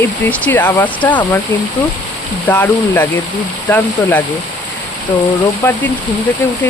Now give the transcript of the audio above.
এই বৃষ্টির আওয়াজটা আমার কিন্তু দারুণ লাগে, দুর্দান্ত লাগে। তো রোববার দিন ঘুম থেকে উঠে।